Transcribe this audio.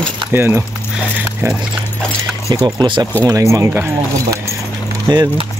Ayan oh. Ayan. Iko-close up ko muna yung mangga. Ayan.